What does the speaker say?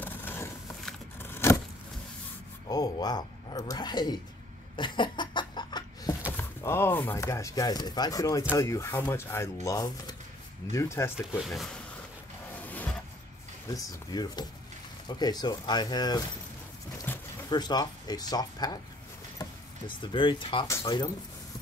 Oh, wow. All right. Oh my gosh, guys, if I could only tell you how much I love new test equipment. This is beautiful. Okay, so I have, first off, a SoftPak. It's the very top item.